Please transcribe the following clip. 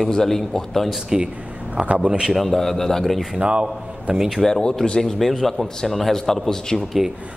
Erros ali importantes que acabou nos tirando da grande final. Também tiveram outros erros mesmo acontecendo no resultado positivo que